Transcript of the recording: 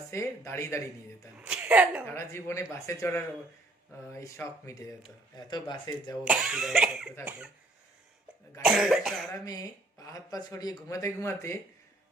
বাসে দাঁড়িয়ে দাঁড়িয়ে নিয়ে যেতাম। কেন? সারা জীবনে বাসে চড়ার এই শখ মিটে যেত। এত বাসে যাবো বাসে যাবো করতে থাকবো, গাড়িতে বসে আরামে পা হাত পা ছড়িয়ে ঘুমাতে ঘুমাতে।